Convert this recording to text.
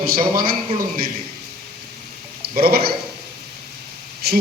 मुसलमानांकडून दिली, बरोबर आहे?